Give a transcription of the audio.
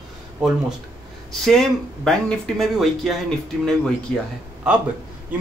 Almost same bank Nifty में भी वही किया है, निफ्टी में भी वही किया है। अब।